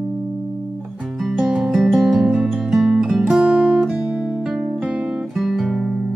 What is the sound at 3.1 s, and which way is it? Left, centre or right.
Music, centre.